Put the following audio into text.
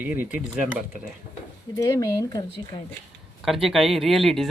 ಈ ರೀತಿ ಡಿಸೈನ್ ಬರ್ತದೆ. ಇದೇ ಮೇನ್ ಕರ್ಜಿಕಾಯಿ. ಕರ್ಜಿಕಾಯಿ ರಿಯಲಿ.